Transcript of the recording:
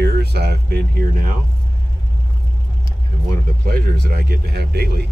Years I've been here now, and one of the pleasures that I get to have daily.